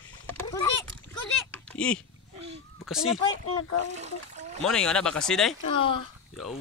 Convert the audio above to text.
Kusi, kusi. Ih. Bakasi. Mo na yung ana bakasi day. Oh. Yo.